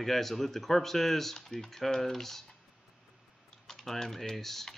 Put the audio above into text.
The guys that loot the corpses because I'm a